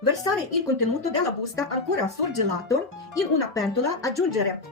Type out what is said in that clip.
Versare il contenuto della busta ancora surgelato in una pentola, aggiungere